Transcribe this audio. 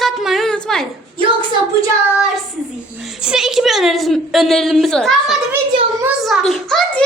Atmayı unutmayın. Yoksa bu canavar sizi yiyecek. Size iki bir önerimiz var. Tamam, hadi videomuza. Hadi.